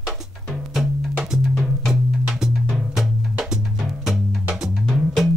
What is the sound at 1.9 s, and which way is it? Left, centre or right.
Music, centre.